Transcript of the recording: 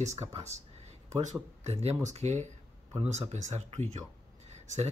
Es capaz. Por eso tendríamos que ponernos a pensar tú y yo. ¿Será